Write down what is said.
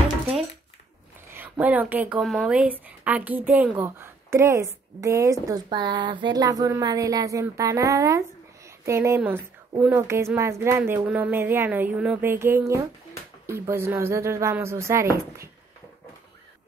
Bueno, que como veis, aquí tengo tres de estos para hacer la forma de las empanadas. Tenemos uno que es más grande, uno mediano y uno pequeño. Y pues nosotros vamos a usar este.